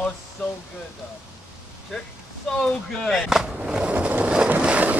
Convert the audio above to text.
Was so good though. So good.